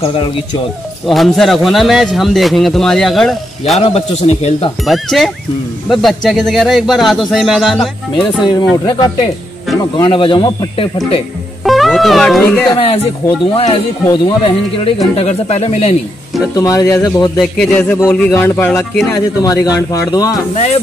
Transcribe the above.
कर की चौथ। तो हमसे रखो ना मैच, हम देखेंगे तुम्हारी अकड़। यार मैं बच्चों से नहीं खेलता। बच्चे? मैं बच्चा किसे कह रहा है, एक बार आ तो सही मैदान में। मेरे शरीर में उठ रहे काटे, मैं गांड बजाऊंगा फट्टे फट्टे। वो तो बात ठीक है। मैं ऐसी खो दूंगा, ऐसी खो दूंगा, बहन की लड़ी घंटा घर से पहले मिले नहीं। तो तुम्हारे जैसे बहुत देख के, जैसे बॉल की गांड फाड़ रखी ना, ऐसे तुम्हारी गांड फाड़ दूंगा। नहीं।